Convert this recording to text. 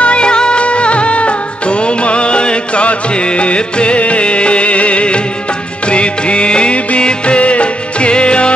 তোমায় কাছে পেয়ে পৃথিবীতে কে।